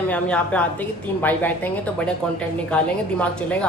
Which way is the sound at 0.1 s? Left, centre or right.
Centre.